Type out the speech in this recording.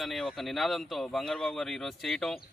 అనే ఒక నినాదంతో బంగారుబాబు గారు ఈరోజు చేయటం.